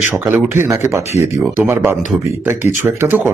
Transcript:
সকালে উঠে এনাকে পাঠিয়ে দিও, তোমার বান্ধবী, তাই কিছু একটা তো।